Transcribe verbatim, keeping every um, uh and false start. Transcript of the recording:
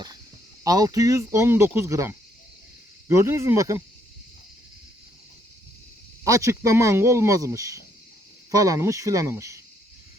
altı yüz on dokuz gram. Gördünüz mü bakın? Açıkta mango olmazmış. Falanmış filanmış.